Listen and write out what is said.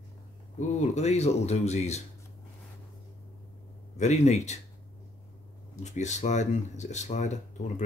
Ooh, look at these little doozies. Very neat. Must be a sliding, is it a slider? Don't want to break.